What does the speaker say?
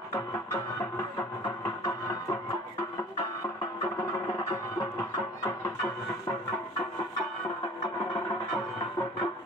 (no speech)